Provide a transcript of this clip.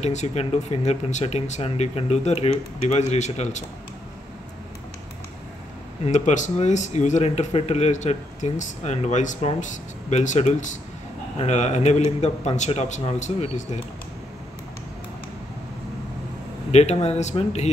Settings you can do fingerprint settings, and you can do the device reset also. In the personalized user interface related things and voice prompts, bell schedules, and enabling the punch option also it is there. Data management, here.